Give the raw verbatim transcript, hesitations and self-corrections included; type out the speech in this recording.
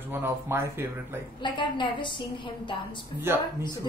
One of my favorite, like. Like I've never seen him dance before. so Yeah, me too.